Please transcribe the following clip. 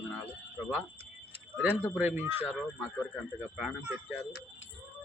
వందనాలు ప్రభా. మీరెంత ప్రేమించారో మా కొరకు అంతగా ప్రాణం పెట్టారు.